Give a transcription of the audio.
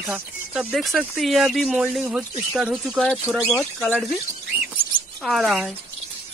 था। तो आप देख सकते हैं ये अभी मोल्डिंग स्टार्ट हो चुका है, थोड़ा बहुत कलर भी आ रहा है।